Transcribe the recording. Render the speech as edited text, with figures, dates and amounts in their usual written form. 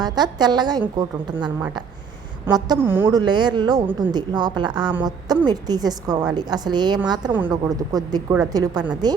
తర్వాత తెల్లగా ఇంకోటి ఉంటుందన్నమాట. మొత్తం 3 లేయర్లో ఉంటుంది లోపల. ఆ మొత్తం మీరు తీసేసుకోవాలి, అసలు ఏ మాత్రం ఉండకూడదు కొద్దిగా కూడా తెలుపు అన్నది.